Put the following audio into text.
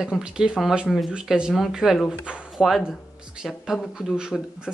Compliqué. Enfin moi je me douche quasiment que à l'eau froide parce qu'il n'y a pas beaucoup d'eau chaude. Donc ça